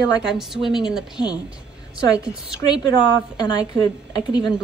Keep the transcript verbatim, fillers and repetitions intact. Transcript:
Like I'm swimming in the paint. So I could scrape it off, and I could I could even